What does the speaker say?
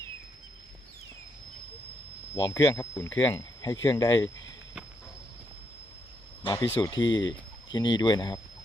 วอร์มเครื่องครับอุ่นเครื่องให้เครื่องได้ มาพิสูจน์ที่นี่ด้วยนะครับ